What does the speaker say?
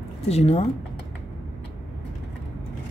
تجي هنا.